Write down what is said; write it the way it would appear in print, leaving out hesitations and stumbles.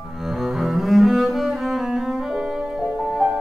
(no speech)